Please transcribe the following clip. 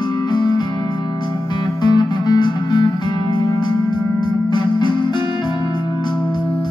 (no speech)